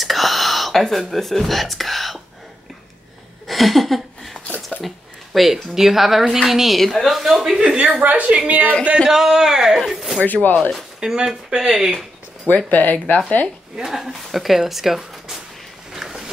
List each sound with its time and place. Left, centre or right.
0.0 s whispering: centre
3.4 s a sound: centre
4.8 s speech: centre
7.6 s a woman's voice: right
9.0 s speech: centre
10.2 s speech: left
11.0 s speech: centre
12.5 s speech: left
13.7 s speech: centre
15.9 s a sound: centre